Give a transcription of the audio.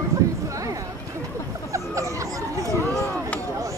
Experience than I have.